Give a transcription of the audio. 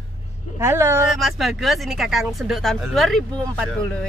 Halo Mas Bagus, ini Kakang Senduk tahun 2040.